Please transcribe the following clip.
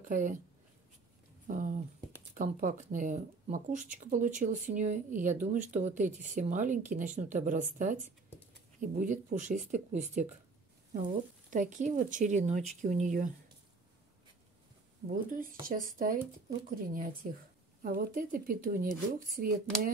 Такая компактная макушечка получилась у нее. И я думаю, что вот эти все маленькие начнут обрастать. И будет пушистый кустик. Вот такие вот череночки у нее. Буду сейчас ставить, укоренять их. А вот эта петуния двухцветная.